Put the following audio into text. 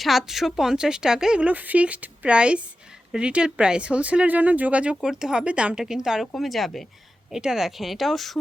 750 টাকা। এগুলো fixed price, retail price. হোলসেলের জন্য যোগাযোগ করতে হবে, দামটা কিন্তু আরও কমে যাবে। এটা দেখেন, এটাও।